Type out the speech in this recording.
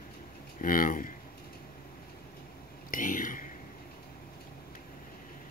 Damn.